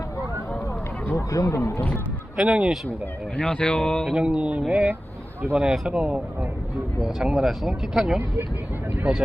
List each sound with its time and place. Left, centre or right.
1.1 s speech: left
2.3 s speech: centre
3.3 s speech: centre
4.1 s speech: centre